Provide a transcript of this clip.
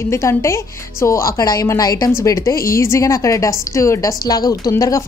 ఎందుకంటే సో అక్కడ ఏమైనా ఐటమ్స్ పెడితే ఈజీగానే అక్కడ డస్ట్ లాగా తొందరగా.